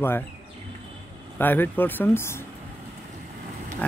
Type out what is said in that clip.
By private persons.